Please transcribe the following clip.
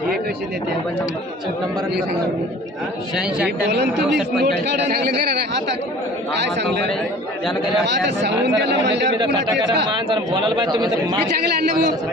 Mobile number. 86. बोलन तुम्ही note काढा ना. आता काय सांगलं? आता सांगून दिलं म्हणल्यावर पुन्हा तेच का? माणसाला बोलायला पाहिजे तुम्ही तर. चांगलं अण्णा भाऊ.